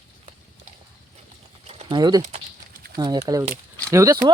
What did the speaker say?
हा, येऊ दे. हा, एकाला येऊ दे, येऊ दे, सोड.